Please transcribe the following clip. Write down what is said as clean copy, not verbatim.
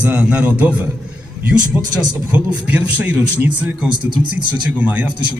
Za narodowe. Już podczas obchodów pierwszej rocznicy Konstytucji 3 maja w